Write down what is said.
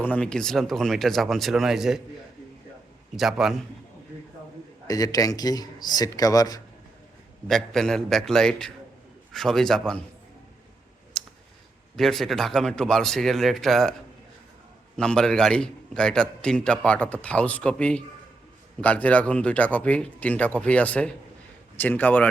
যখন আমি কিনছিলাম তখন মিটার জাপান ছিল না। এই যে জাপান, এই যে ট্যাঙ্কি, seat cover, back panel, backlight সবই জাপান। ভিউয়ার্স, এটা ঢাকা মেট্রো 12 সিরিয়ালের একটা নাম্বারের গাড়ি। গাড়িটার তিনটা পার্ট, অর্থাৎ হাউস কপি, গাড়িতে রাখুন দুইটা কপি, তিনটা কপি আছে, চেন কাভার।